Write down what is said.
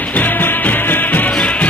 (no speech)